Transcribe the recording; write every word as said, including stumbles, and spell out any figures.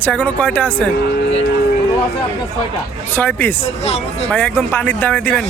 আচ্ছা, এখনো কয়টা আছে? ছয় পিস। ভাই, একদম পানির দামে দিবেন।